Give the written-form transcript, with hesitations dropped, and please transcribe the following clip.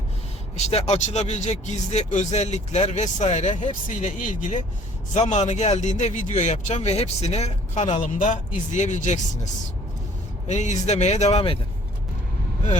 İşte açılabilecek gizli özellikler vesaire, hepsiyle ilgili zamanı geldiğinde video yapacağım ve hepsini kanalımda izleyebileceksiniz. Beni izlemeye devam edin.